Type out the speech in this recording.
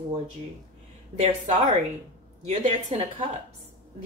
Towards you. They're sorry. You're their Ten of Cups.